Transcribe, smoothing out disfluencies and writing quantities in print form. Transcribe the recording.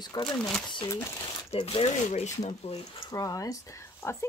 Got an Etsy. They're very reasonably priced. I think.